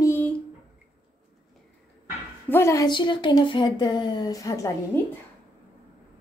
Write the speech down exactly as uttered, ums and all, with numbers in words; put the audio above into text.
Voilà, هادشي اللي لقينا في هاد في هاد la limite.